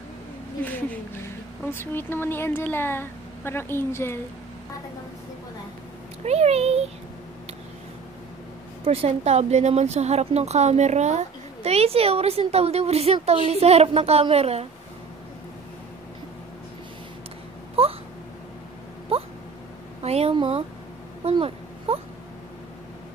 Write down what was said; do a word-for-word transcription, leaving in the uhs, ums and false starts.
Ang sweet naman ni Angela. Parang angel. Riri! Presentable naman sa harap ng camera. Tracy, oh, presentable, presentable sa harap ng camera. Po? Po? Ayaw mo? One more. Po?